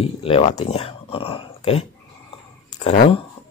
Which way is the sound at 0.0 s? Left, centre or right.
Centre.